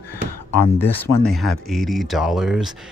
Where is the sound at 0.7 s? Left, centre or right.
Centre.